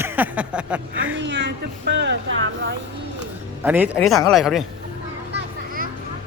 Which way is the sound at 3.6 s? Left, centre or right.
Centre.